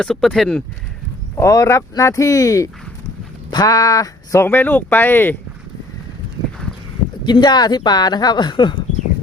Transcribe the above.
ซุปเปอร์เทน อ๋อรับหน้าที่ พาสองแม่ลูกไป กินหญ้าที่ป่านะครับ